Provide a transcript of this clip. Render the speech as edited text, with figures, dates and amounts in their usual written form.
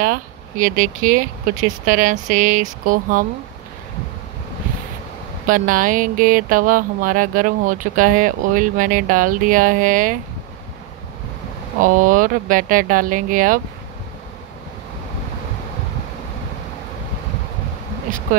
ये देखिए कुछ इस तरह से इसको हम बनाएंगे। तवा हमारा गर्म हो चुका है, ऑयल मैंने डाल दिया है और बैटर डालेंगे। अब इसको।